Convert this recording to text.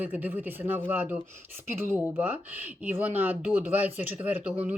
Дивитися на владу з-під лоба, і вона до 24.